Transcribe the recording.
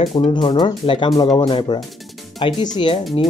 কোনো ধৰণৰ লেকাম লগাব নাই পৰা। ITCয়ে নিউ।